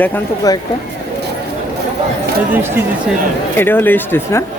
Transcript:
দেখান তো কয়েকটা। এটা হলো স্টিচ না?